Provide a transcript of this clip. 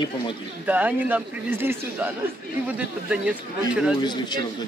Помогли. Да, они нам привезли сюда нас. И вот это в Донецк его вчера. Его увезли вчера в Донецк.